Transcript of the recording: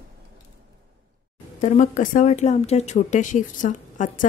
तर मग कसा वाटला आमच्या छोट्या शेफचा आजचा?